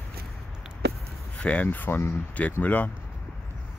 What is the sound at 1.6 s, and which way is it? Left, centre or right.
Speech, left.